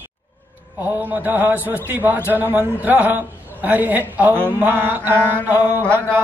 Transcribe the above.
ॐ अतः स्वस्ति वाचन मन्त्रः। हरि ॐ।